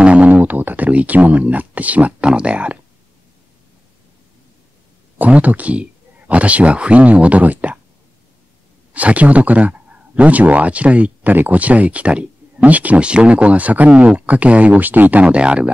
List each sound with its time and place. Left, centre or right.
0.0 s speech: centre
5.2 s speech: centre
8.9 s speech: centre